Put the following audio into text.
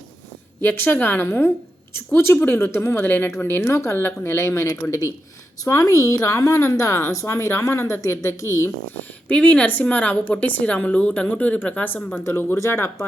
యక్షగానము, కూచిపూడి నృత్యము మొదలైనటువంటి ఎన్నో కళలకు నిలయమైనటువంటిది. స్వామి రామానంద తీర్థకి పివి నరసింహారావు, పొట్టి శ్రీరాములు, టంగుటూరి ప్రకాశం పంతులు, గురజాడ.